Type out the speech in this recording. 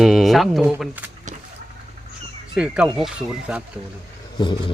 สามตัวมันซื้อ960สามตัวนะ